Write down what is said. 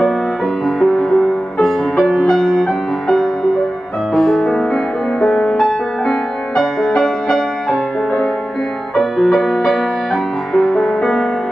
(no speech)